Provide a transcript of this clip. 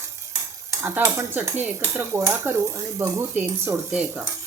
आता आपण चटणी एकत्र गोळा करू आणि बघू तेल सोडते का.